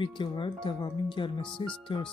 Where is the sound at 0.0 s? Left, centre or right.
Centre.